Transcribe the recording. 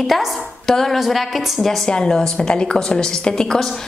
Todos los brackets, ya sean los metálicos o los estéticos,